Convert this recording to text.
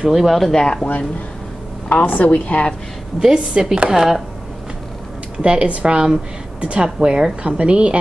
Really well to that one. Also, we have this sippy cup that is from the Tupperware company,